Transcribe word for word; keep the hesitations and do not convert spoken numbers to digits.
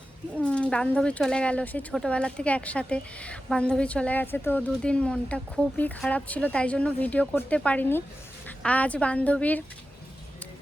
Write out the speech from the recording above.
বান্ধবী চলে গেল, সেই ছোটোবেলা থেকে একসাথে বান্ধবী চলে গেছে, তো দুদিন মনটা খুবই খারাপ ছিল, তাই জন্য ভিডিও করতে পারিনি। আজ বান্ধবীর।